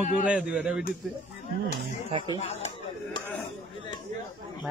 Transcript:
ঘুরাইয়া দিবে না ভিডিওতে। থাকে।